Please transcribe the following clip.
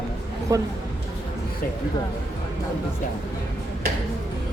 คน แสนกว่า คนอีสาน